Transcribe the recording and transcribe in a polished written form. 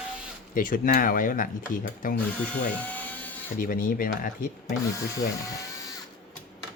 เดี๋ยวชุดหน้าไว้วันหลังอีกทีครับ ต้องมีผู้ช่วย พอดีวันนี้เป็นวันอาทิตย์ไม่มีผู้ช่วยนะครับ